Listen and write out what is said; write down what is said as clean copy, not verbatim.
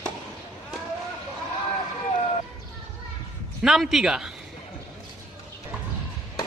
6-3.